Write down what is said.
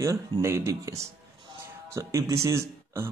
Your negative case. So if this is